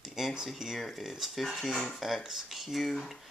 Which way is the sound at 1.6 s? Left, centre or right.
Centre.